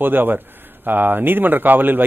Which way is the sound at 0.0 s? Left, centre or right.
Right.